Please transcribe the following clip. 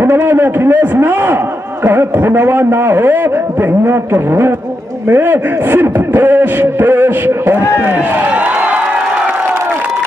खुनवा में अखिलेश ना कहे, खुनवा ना हो दहिया के रूप में सिर्फ देश, देश और देश।